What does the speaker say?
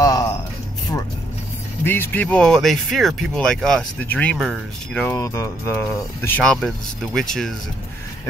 For these people, they fear people like us, the dreamers, you know, the shamans, the witches, and